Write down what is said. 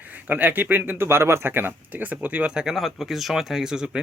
কারণ একই প্রিন্ট কিন্তু বারবার থাকে না, ঠিক আছে? প্রতিবার থাকে না, হয়তো কিছু সময় থাকে কিছু কিছু প্রিন্ট।